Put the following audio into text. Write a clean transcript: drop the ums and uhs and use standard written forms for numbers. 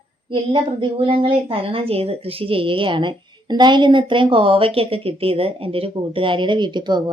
എല്ലാ പ്രതികൂലങ്ങളെയും തരണം ചെയ്ത് കൃഷി ചെയ്യുകയാണ്. എന്തായാലും ഇന്ന് ഇത്രയും കോവയ്ക്കൊക്കെ കിട്ടിയത് എന്റെ ഒരു കൂട്ടുകാരിയുടെ വീട്ടിൽ പോകുക.